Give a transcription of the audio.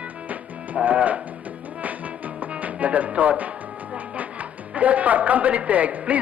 Let us start. Just for company sake, please.